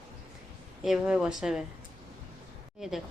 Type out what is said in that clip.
এভাবে বসাবে। এই দেখো।